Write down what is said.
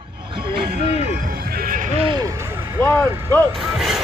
In 3, 2, 1, go!